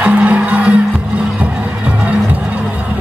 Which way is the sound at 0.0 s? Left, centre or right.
Right.